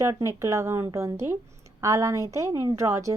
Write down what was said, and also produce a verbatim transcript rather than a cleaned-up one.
Dot neck లాగా ఉంటుంది. అలానైతే నేను డ్రా.